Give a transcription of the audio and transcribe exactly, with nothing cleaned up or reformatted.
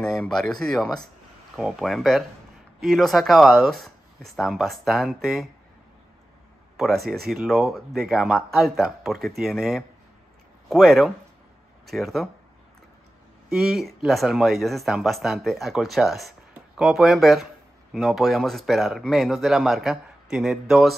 En varios idiomas, como pueden ver, y los acabados están bastante, por así decirlo, de gama alta, porque tiene cuero, ¿cierto? Y las almohadillas están bastante acolchadas. Como pueden ver, no podíamos esperar menos de la marca. Tiene dos.